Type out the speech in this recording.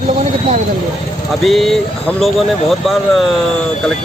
लोगों ने कितना आवेदन दिया? अभी हम लोगों ने बहुत बार कलेक्टर।